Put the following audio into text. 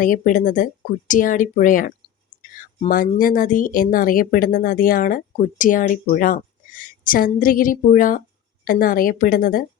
അറിയപ്പെടുന്നത് കുറ്റിയാടിപ്പുഴയാണ്. മഞ്ഞ നദി എന്നറിയപ്പെടുന്ന നദിയാണ് കുറ്റിയാടിപ്പുഴ. ചന്ദ്രഗിരി പുഴ എന്നറിയപ്പെടുന്നത്